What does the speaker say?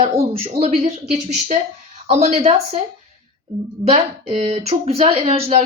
Olmuş olabilir geçmişte ama nedense ben çok güzel enerjiler.